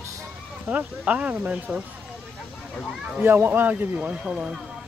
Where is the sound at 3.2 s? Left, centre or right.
Right.